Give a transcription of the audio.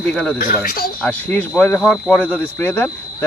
বিকালেও দিতে পারেন। আর শীষ বয়স হওয়ার পরে যদি স্প্রে দেন।